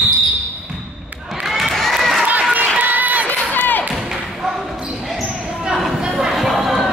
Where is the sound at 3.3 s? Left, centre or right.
Left.